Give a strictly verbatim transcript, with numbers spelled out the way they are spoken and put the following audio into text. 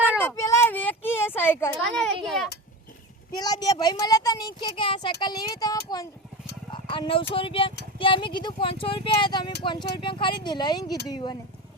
તો પેલા વેકી એ સાયકલ. કોને વેચી? પેલા બે ભાઈ મળ્યા હતા ને, ઈ કે કે આ સાયકલ લેવી તમે પાંચ આ નવસો રૂપિયા. તે અમે કીધું પાંચસો રૂપિયા, તો અમે પાંચસો રૂપિયા ખરીદી લઈને કીધું ઈવોને.